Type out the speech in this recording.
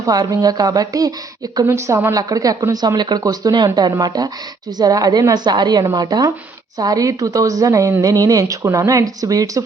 Farming కాబట్టి ఇక్కడ నుంచి సామాన్లు అక్కడికి, అక్కడ నుంచి సామాన్లు ఇక్కడికి వస్తూనే ఉంటాయి అనమాట. చూసారా, అదే నా శారీ అనమాట. శారీ 2000 అయింది, నేనే ఎంచుకున్నాను. And sweets.